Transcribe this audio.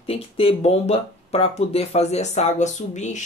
Tem que ter bomba para poder fazer essa água subir.